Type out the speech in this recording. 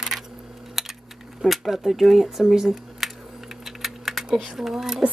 My brother doing it for some reason. You're slow at it.